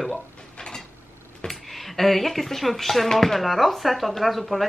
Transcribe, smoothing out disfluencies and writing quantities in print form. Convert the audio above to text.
Było. Jak jesteśmy przy Morze La Rose, to od razu polecam.